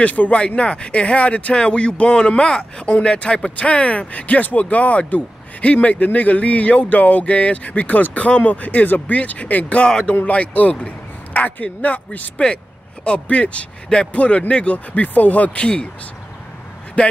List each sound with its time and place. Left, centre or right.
0.0 s speech: left
9.8 s speech: centre
10.2 s speech: left
13.0 s speech: left
15.6 s speech: left
17.0 s speech: left